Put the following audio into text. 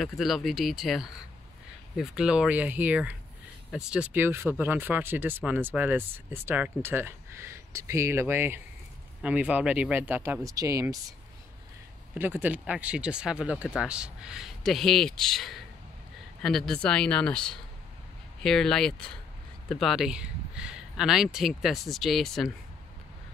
Look at the lovely detail. We have Gloria here. It's just beautiful, but unfortunately this one as well is starting to peel away. And we've already read that that was James. But look at the, actually just have a look at that. The H and the design on it. Here lieth the body. And I think this is Jason.